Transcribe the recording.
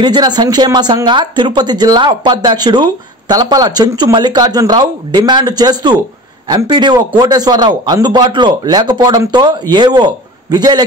గిరిజన సంక్షేమ సంఘ తిరుపతి జిల్లా ఉపాధ్యక్షుడు తలపల చెంచు మల్లికార్జునరావు డిమాండ్ చేస్తూ ఎంపీడీఓ కోటేశ్వరరావు అందుబాటులో లేకపోవడంతో ఏఓ.